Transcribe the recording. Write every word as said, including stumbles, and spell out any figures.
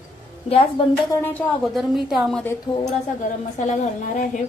Gas बंद करण्याच्या अगोदर मी त्यामध्ये थोडासा गरम मसाला घालणार आहे.